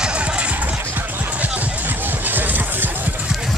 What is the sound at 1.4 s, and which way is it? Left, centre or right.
Music, right.